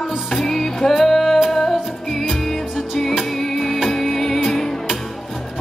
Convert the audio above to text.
Sleep 'cause it gives a chill.